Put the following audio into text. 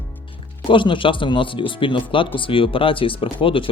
Кожен учасник вносить у спільну вкладку свої операції з приходу чи